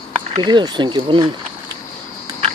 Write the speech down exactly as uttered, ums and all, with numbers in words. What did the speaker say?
Görüyorsun ki bunun.